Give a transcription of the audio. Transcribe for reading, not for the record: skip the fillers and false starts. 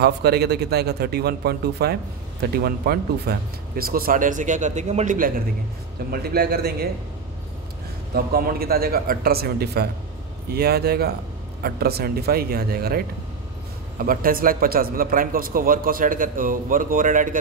Half करेंगे तो कितना आएगा? 31.25, 31.25। फिर इसको 60,000 से क्या कर देंगे? मल्टीप्लाई कर देंगे। जब मल्टीप्लाई कर देंगे तो आपका अमाउंट कितना आ जाएगा? 1875, ये आ जाएगा 1875, ये आ जाएगा, राइट। अब 28,50,000 मतलब प्राइम कॉस्ट को work cost add कर, work overhead add.